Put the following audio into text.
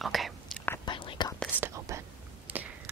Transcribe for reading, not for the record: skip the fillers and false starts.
Okay, I finally got this to open.